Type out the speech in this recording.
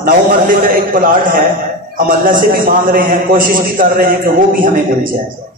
9 मरले का एक प्लाट है, हम अल्लाह से भी मांग रहे हैं, कोशिश भी कर रहे हैं कि वो भी हमें मिल जाए।